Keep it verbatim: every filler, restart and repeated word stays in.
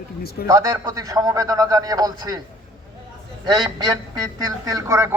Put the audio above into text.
তাদের প্রতি সমবেদনা জানিয়ে বলছি, এই বিএনপি তিল তিল করে।